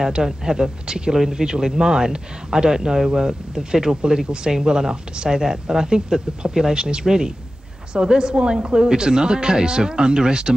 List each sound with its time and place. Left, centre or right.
0.0 s speech: right
1.1 s speech: centre